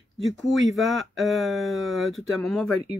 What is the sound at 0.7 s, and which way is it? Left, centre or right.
Speech, centre.